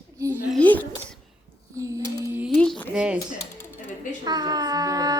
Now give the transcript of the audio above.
Yiğit. Yiğit. 5. Evet, 5 olacaksın. Doğru.